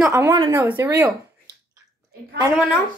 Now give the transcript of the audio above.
No, I want to know. Is it real? Anyone know?